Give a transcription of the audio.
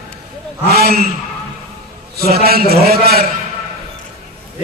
हम स्वतंत्र होकर।